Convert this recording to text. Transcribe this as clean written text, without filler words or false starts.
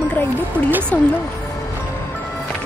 कराई दे कुड़ियो, सुन लो।